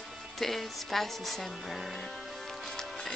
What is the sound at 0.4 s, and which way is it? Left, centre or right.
Speech, centre.